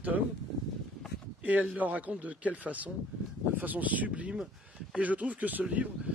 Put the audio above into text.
Homme, et elle le raconte de quelle façon? De façon sublime. Et je trouve que ce livre,